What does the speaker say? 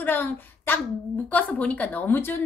딱 묶어서 보니까 너무 좋네.